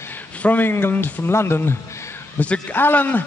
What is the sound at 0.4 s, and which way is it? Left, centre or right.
A man's voice, left.